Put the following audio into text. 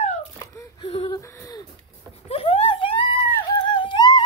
Yeah!